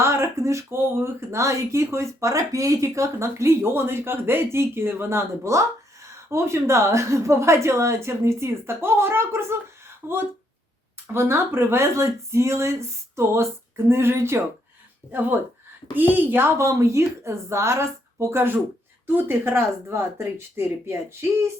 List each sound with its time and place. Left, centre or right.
0.0 s speech: right
11.1 s speech: right
15.0 s speech: left
16.0 s a woman's voice: right
16.6 s speech: right